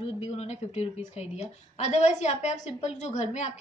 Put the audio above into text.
भी उन्होंने 50 रुपीज़ का ही दिया। अदरवाइज़ यहाँ पे आप सिंपल जो घर में आपके।